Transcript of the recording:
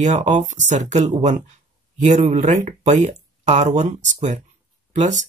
Of circle 1, here we will write pi r1 square plus.